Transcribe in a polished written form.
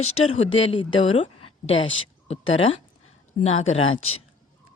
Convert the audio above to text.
Register ಹುದ್ದೆಯಲ್ಲಿ ಇದ್ದವರು dash. ಉತ್ತರ ನಾಗರಾಜ್.